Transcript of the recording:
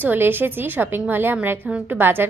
চলে এসেছি শপিং মলে, আমরা এখন একটু বাজার।